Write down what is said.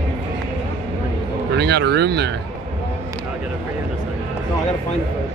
Running out of room there. I'll get it for you in a second. No, I gotta find it first.